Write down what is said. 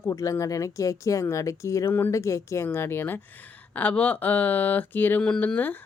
കൂട്ടിലങ്ങാടിയാണ്, KK അങ്ങാടി, കീരംകുണ്ട് KK അങ്ങാടിയാണ്. അപ്പോൾ കീരംകുണ്ടിൽ നിന്ന്